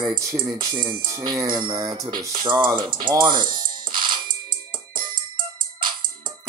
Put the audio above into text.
They chinny chin chin, man, to the Charlotte Hornets.